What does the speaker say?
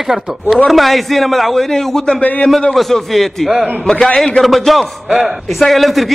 Karto. Warwar ma haysiina madaxweynihii ugu dambeeyey Madowga Sofiyeeti, Mikhail Gorbachev, isaga laftirkiisa.